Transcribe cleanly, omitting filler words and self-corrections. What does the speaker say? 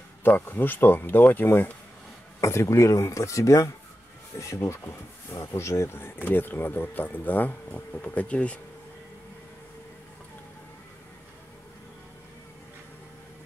Так, ну что, давайте мы отрегулируем под себя сидушку. А, тут же это электро надо вот так, да. Вот мы покатились.